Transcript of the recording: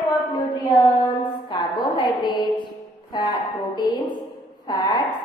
Of nutrients: carbohydrates, fat, proteins, fats.